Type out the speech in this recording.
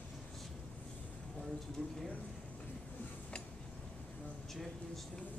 Prior to Rukan. Now the champions team.